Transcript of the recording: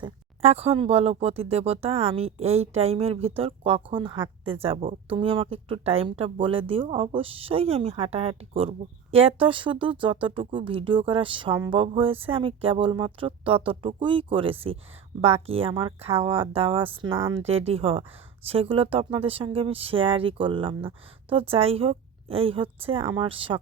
এখন বলো পতিদেবতা, আমি এই টাইমের ভিতর কখন হাঁটতে যাব? তুমি আমাকে একটু টাইমটা বলে দিও, অবশ্যই আমি হাঁটাহাঁটি করব। এত শুধু যতটুকু ভিডিও করা সম্ভব হয়েছে আমি কেবলমাত্র ততটুকুই করেছি, বাকি আমার খাওয়া দাওয়া, স্নান, রেডি হওয়া সেগুলো তো আপনাদের সঙ্গে আমি শেয়ারই করলাম না। তো যাই হোক, এই হচ্ছে আমার।